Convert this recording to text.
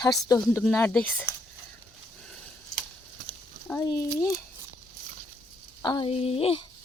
Ters döndüm neredeyse. Ay. Ay.